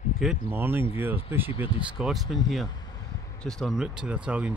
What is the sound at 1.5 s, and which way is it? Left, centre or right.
Speech, centre.